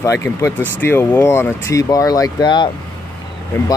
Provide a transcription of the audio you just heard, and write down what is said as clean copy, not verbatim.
If I can put the steel wool on a T-bar like that and